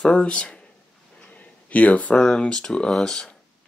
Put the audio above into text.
First, he affirms to us